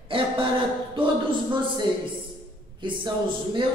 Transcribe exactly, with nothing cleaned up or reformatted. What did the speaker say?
É para todos vocês, que são os meus.